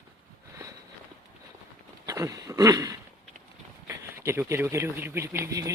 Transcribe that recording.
Geliyor, geliyor, geliyor, geliyor, geliyor, geliyor.